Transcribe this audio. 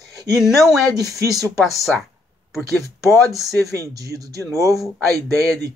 E não é difícil passar, porque pode ser vendido de novo a ideia de